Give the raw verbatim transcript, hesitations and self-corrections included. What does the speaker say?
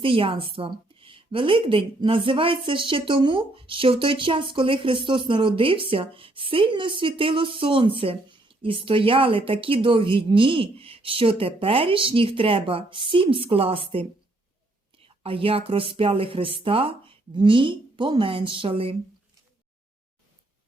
Християнства. Великдень називається ще тому, що в той час, коли Христос народився, сильно світило сонце, і стояли такі довгі дні, що теперішніх треба сім скласти. А як розп'яли Христа, дні поменшали.